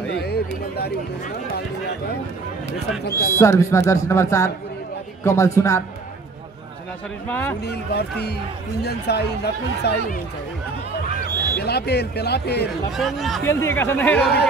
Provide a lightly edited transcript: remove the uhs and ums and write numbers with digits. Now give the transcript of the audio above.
सर्भिसमा Jersey number 4 कमल सुनार, सुनिल घरती, कुञ्जन साई, नकुल साई हुनुहुन्छ है। पेलापेल पेलापेल पेल दिएका छन् है।